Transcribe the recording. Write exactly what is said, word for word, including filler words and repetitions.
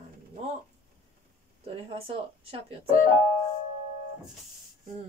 のドレファソシャープよっつ。うん。